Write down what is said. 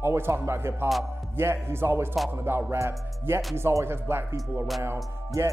Always talking about hip hop, yet he's always talking about rap, yet he's always has black people around, yet.